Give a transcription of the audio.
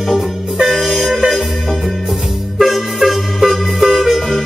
(no speech)